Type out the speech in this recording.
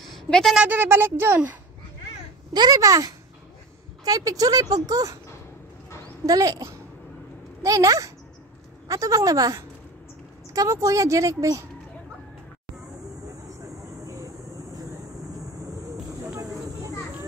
Beta na dire balik John. Dire ba? Kay picture pug ko. Dali. Dali na? Ato bang na ba? Kamo Kuya Jeric be.